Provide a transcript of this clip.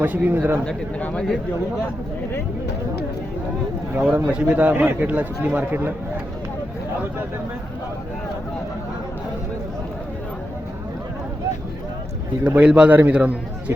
म्हशी बी मित्रांनो, गावरान म्हशी बी मार्केटला, चिखली मार्केटला. इकडे बैल बाजार आहे मित्रांनो.